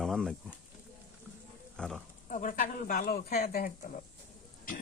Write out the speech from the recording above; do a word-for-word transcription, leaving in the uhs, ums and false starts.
আমার নাকি আরো। আবার কাঁঠাল ভালো খাইয়া দেখেন তো।